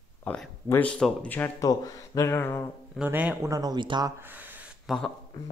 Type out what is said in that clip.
Vabbè, questo di certo non è una novità, ma.